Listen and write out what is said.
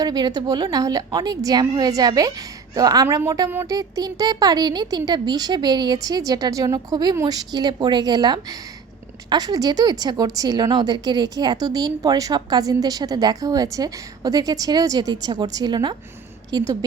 বেরোতে বললো, না হলে অনেক জ্যাম হয়ে যাবে। তো আমরা মোটামুটি 3টায় পারিনি, 3টা 20-এ বেরিয়েছি, যেটার জন্য খুবই মুশকিলে পড়ে গেলাম। আসলে যেতেও ইচ্ছা করছিল না ওদেরকে রেখে, এতদিন পরে সব কাজিনদের সাথে দেখা হয়েছে, ওদেরকে ছেড়েও যেতে ইচ্ছা করছিল না, কিন্তু।